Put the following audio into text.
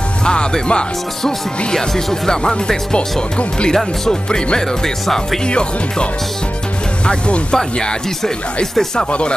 Además, Susy Díaz y su flamante esposo cumplirán su primer desafío juntos. Acompaña a Gisela este sábado a las